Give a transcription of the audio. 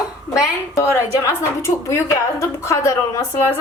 Ben doğrayacağım. Aslında bu çok büyük ya. Aslında bu kadar olması lazım.